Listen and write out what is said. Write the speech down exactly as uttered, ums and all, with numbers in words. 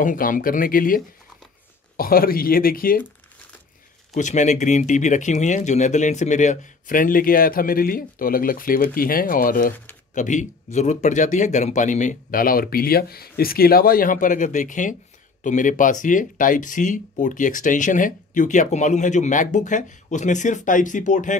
हूँ काम करने के लिए। और ये देखिए कुछ मैंने ग्रीन टी भी रखी हुई हैं जो नेदरलैंड से मेरे फ्रेंड लेके आया था मेरे लिए, तो अलग अलग फ्लेवर की हैं और कभी ज़रूरत पड़ जाती है गर्म पानी में डाला और पी लिया। इसके अलावा यहाँ पर अगर देखें तो मेरे पास ये टाइप सी पोर्ट की एक्सटेंशन है, क्योंकि आपको मालूम है जो मैकबुक है उसमें सिर्फ टाइप सी पोर्ट है।